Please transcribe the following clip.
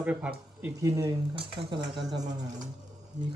ไปผัดอีกทีหนึ่งครับลักษณะการทำอาหารมี